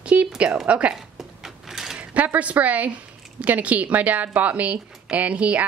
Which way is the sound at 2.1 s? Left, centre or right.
Right.